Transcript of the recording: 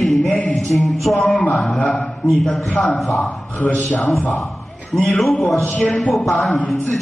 里面已经装满了你的看法和想法。你如果先不把你自